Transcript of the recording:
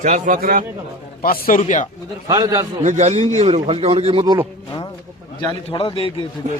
411. 500 रुपया. 450. नहीं, जाली नहीं चाहिए मेरे को, खाली टमाटर की कीमत बोलो. जाली थोड़ा दे के तुझे.